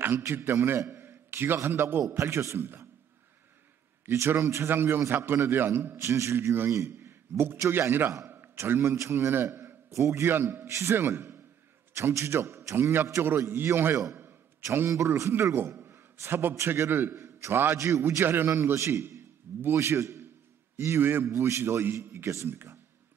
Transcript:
않기 때문에 기각한다고 밝혔습니다. 이처럼 채상병 사건에 대한 진실규명이 목적이 아니라 젊은 청년의 고귀한 희생을 정치적, 정략적으로 이용하여 정부를 흔들고 사법체계를 좌지우지하려는 것이 무엇이 이외에 무엇이 더 있겠습니까?